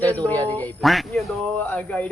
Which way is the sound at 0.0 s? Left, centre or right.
Left.